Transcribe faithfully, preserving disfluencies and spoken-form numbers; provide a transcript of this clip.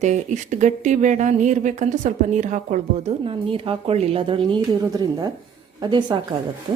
ಇಷ್ಟು ಗಟ್ಟಿ ಬೇಡ, ನೀರು ಬೇಕಂದ್ರೆ ಸ್ವಲ್ಪ ನೀರು ಹಾಕ್ಕೊಳ್ಬೋದು. ನಾನು ನೀರು ಹಾಕ್ಕೊಳ್ಳಿಲ್ಲ, ಅದರಲ್ಲಿ ನೀರು ಇರೋದ್ರಿಂದ ಅದೇ ಸಾಕಾಗತ್ತೆ.